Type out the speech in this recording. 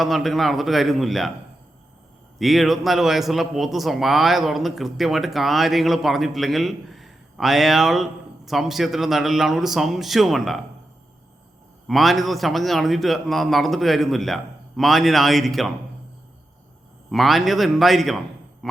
പറഞ്ഞിട്ട് ഇങ്ങനെ നടന്നിട്ട് കാര്യമൊന്നുമില്ല. ഈ 74 വയസ്സുള്ള പോത്ത് സമായ തുറന്ന് കൃത്യമായിട്ട് കാര്യങ്ങൾ പറഞ്ഞിട്ടില്ലെങ്കിൽ അയാൾ സംശയത്തിന്റെ നിഴലിലാണ്, ഒരു സംശയവും വേണ്ട. മാന്യത ചമഞ്ഞ് നടന്നിട്ട് കാര്യമൊന്നുമില്ല. മാന്യനായിരിക്കണം, മാന്യത ഉണ്ടായിരിക്കണം.